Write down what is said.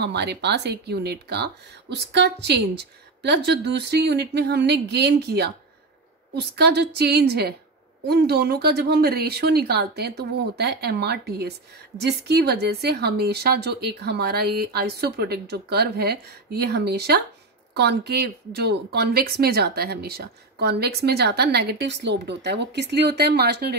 हमारे पास एक यूनिट का, उसका चेंज प्लस जो दूसरी यूनिट में हमने गेन किया उसका जो चेंज है, उन दोनों का जब हम रेशो निकालते हैं तो वो होता है MRTS, जिसकी वजह से हमेशा जो एक हमारा ये आइसोप्रोटेक्ट जो कर्व है ये हमेशा कॉनकेव जो कॉन्वेक्स में जाता है, हमेशा कॉन्वेक्स में जाता है, नेगेटिव स्लोप्ड होता है। वो किस लिए होता है? मार्जिनल।